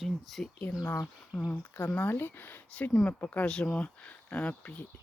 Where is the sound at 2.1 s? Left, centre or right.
Left.